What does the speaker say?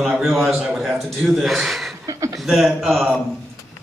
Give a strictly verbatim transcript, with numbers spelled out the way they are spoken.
When I realized I would have to do this, that um,